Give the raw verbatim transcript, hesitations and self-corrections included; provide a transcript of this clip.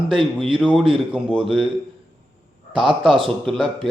தந்தை உயிரோடு இருக்கும்போது தாத்தா சொத்துல.